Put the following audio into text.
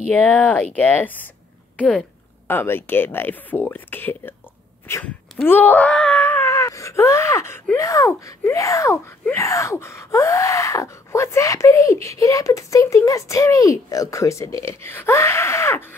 Yeah, I guess. Good. I'm gonna get my fourth kill. Ah! Ah! No! No! No! Ah! What's happening? It happened the same thing as Timmy. Of course it did. Ah!